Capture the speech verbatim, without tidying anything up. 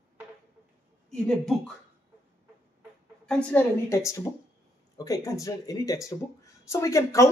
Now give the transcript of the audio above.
In a book, consider any textbook. Okay, consider any textbook. So we can count.